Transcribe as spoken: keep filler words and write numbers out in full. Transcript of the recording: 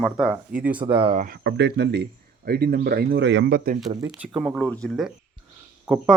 ಮಾಡ್ತಾ ಈ ದಿವಸದ ಅಪ್ಡೇಟ್ನಲ್ಲಿ I D number ಐನೂರ ಎಂಬತ್ತೆಂಟರಲ್ಲಿ ಚಿಕ್ಕಮಗಳೂರು ಜಿಲ್ಲೆ ಕೊಪ್ಪ.